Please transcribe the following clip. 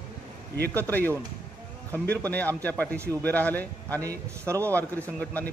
एकत्र येऊन खंबीरपणे आमच्या पाठीशी उभे राहिले आणि सर्व वारकरी संघटनांनी.